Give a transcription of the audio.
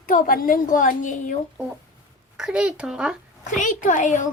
맞는 거 아니에요? 크리에이터인가? 크리에이터예요.